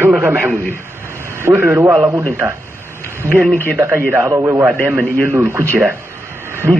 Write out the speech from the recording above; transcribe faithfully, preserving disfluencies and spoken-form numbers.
Muxuu markaa Maxamuud yidhi? Wuxuu yidhi waa lagu dhintaa geel ninkii dhaqa yidhaahdo we waa dheeman iyo luul ku jira.